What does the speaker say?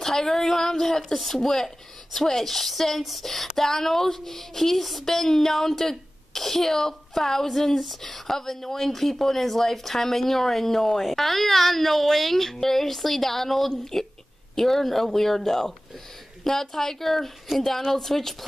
Tiger, you're going to have to switch since Donald, he's been known to kill thousands of annoying people in his lifetime, and you're annoying. I'm not annoying. Seriously, Donald, you're a weirdo. Now Tiger and Donald switch.